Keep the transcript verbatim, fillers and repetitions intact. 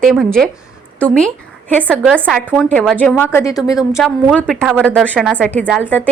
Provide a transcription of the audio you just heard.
ते म्हणजे तुम्ही हे सगळं साठवून ठेवा. जेव्हा कधी तुम्ही तुमच्या मूळ पीठावर दर्शनासाठी जाल तर ते.